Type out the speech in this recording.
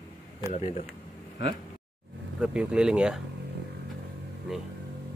Dalamnya tuh. Hah? Review keliling ya. Nih.